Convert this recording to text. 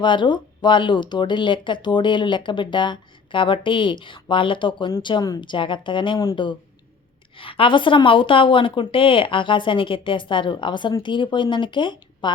వారు వాళ్ళు తోడేలు లెక్క బిడ్డ. కాబట్టి వాళ్ళతో కొంచెం జాగ్రత్తగానే ఉండు. అవసరం అవుతావు అనుకుంటే ఆకాశానికి ఎత్తేస్తారు, అవసరం తీరిపోయిందనికే.